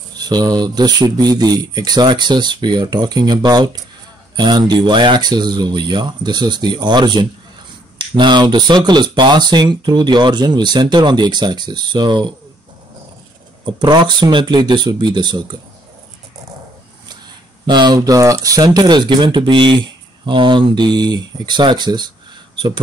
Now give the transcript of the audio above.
So this should be the x-axis we are talking about, and the y-axis is over here. This is the origin. Now the circle is passing through the origin with center on the x-axis. So approximately this would be the circle. Now the center is given to be on the x-axis. So